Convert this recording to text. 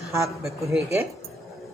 ಹಾಕಬೇಕು ಹೀಗೆ.